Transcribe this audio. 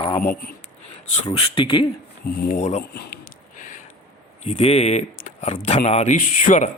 కామం సృష్టికి మూలం. ఇదే అర్ధనారీశ్వర.